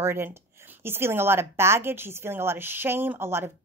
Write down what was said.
Burdened. He's feeling a lot of baggage. He's feeling a lot of shame, a lot of